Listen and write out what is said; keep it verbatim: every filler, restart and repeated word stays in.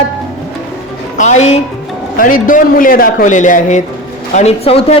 आई आणि दोन मुले दाखवलेले आहेत आणि चौथ्या.